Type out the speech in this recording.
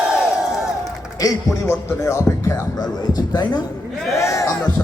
এই পরিবর্তনের অপেক্ষায় আমরা রয়েছি, তাই না? আমরা।